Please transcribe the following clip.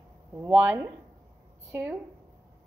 1, 2,